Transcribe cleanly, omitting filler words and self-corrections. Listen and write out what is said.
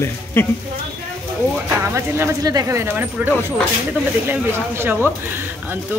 ও আমার চ্যানেলে দেখাবে না, মানে পুরোটা অবশ্য ওর চ্যানেলে তোমরা দেখলে আমি বেশি খুশি হবো। তো।